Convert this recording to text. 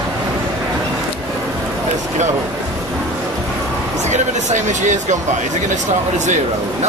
Let's go. Is it going to be the same as years gone by? Is it going to start with a zero? No.